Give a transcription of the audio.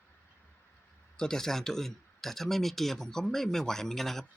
ก็จะแซงตัวอื่น แต่ถ้าไม่มีเกียร์ผมก็ไม่ไหวเหมือนกันนะครับ